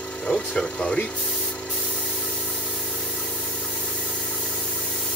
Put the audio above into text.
That looks kind of cloudy.